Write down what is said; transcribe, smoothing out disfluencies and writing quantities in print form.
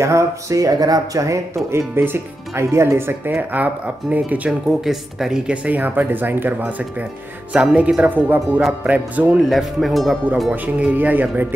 यहाँ से अगर आप चाहें तो एक बेसिक आइडिया ले सकते हैं आप अपने किचन को किस तरीके से यहाँ पर डिज़ाइन करवा सकते हैं। सामने की तरफ होगा पूरा prep zone, left में होगा पूरा वॉशिंग एरिया या बेड।